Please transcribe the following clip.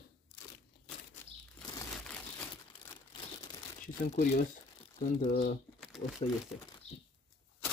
Și sunt curios când o să iese.